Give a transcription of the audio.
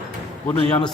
Bunun yanı